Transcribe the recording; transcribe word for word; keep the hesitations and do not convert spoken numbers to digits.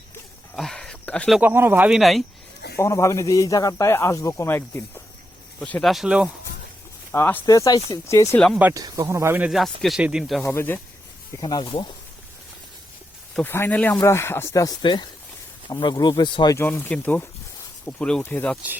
আহ, আসলে কখনো ভাবি নাই, কখনো ভাবিনি যে এই জায়গাটায় আসবো কোনো একদিন। তো সেটা আসলেও আসতে চাই চেয়েছিলাম, বাট কখনো ভাবিনি যে আজকে সেই দিনটা হবে যে এখানে আসবো। তো ফাইনালি আমরা আস্তে আস্তে আমরা গ্রুপে ছয়জন কিন্তু উপরে উঠে যাচ্ছি।